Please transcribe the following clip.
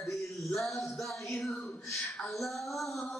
Be loved by you alone.